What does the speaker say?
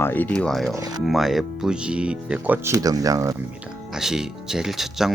이리 와요. 엄마 예쁘지? 꽃이 등장을 합니다. 다시 제일 첫 장.